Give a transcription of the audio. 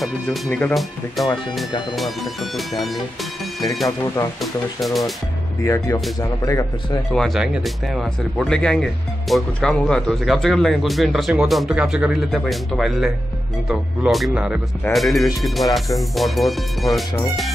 अभी जो निकल रहा हूँ, देखता हूँ आज के दिन में क्या करूँगा, अभी तक तो कुछ ध्यान नहीं है। मेरे ख्याल से वो ट्रांसपोर्ट कमिश्नर और DRT office जाना पड़ेगा फिर से, तो वहाँ जाएंगे, देखते हैं, वहाँ से रिपोर्ट लेके आएंगे और कुछ काम होगा तो उसे कैप्चर कर लेंगे। कुछ भी इंटरेस्टिंग हो तो हम तो कैप्चर कर ही लेते हैं भाई, हम तो वायरल है, हम तो व्लॉग ही बना रहे हैं बस। I really wish कि तुम्हारा आज का दिन बहुत बहुत बहुत अच्छा हो।